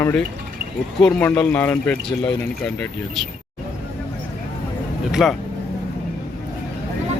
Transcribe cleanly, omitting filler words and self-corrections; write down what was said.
మామిడి, ఉట్కూరు మండల్, నారాయణపేట జిల్లా. ఈయనని కాంటాక్ట్ చేయొచ్చు. ఎట్లా?